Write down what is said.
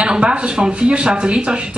En op basis van 4 satellieten, als je